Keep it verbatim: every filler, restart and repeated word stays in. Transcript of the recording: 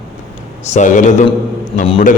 സകലതും നമ്മുടെ.